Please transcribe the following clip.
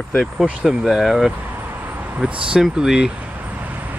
If they push them there, if it's simply